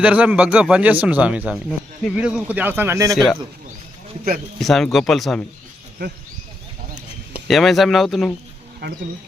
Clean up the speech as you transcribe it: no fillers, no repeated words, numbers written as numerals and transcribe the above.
ఇద్దరు స్వామి బగ్గ పనిచేస్తుండు స్వామి. స్వామి నీ వీడియో కొద్దిగా స్వామి అన్నీ. ఈ స్వామి గోపాల్ స్వామి. ఏమైంది స్వామి నవ్వుతున్నావు? అంటున్నావు.